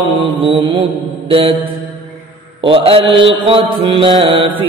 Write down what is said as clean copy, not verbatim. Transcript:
الأرض مدت وألقت ما.